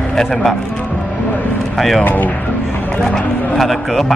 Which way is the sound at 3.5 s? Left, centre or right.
Centre.